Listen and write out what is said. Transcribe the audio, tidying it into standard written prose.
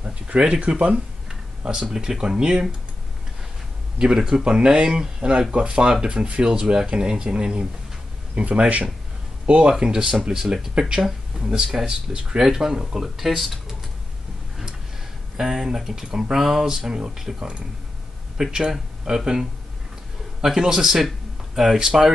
Now to create a coupon, I simply click on New, give it a coupon name, and I've got 5 different fields where I can enter in any information. Or I can just simply select a picture. In this case, let's create one. We'll call it test. And I can click on Browse, and we'll click on picture, open. I can also set expiry.